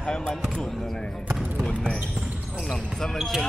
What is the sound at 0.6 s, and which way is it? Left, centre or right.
Speech, centre.